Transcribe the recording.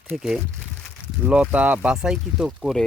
থেকে লতা বাছাইকৃত করে।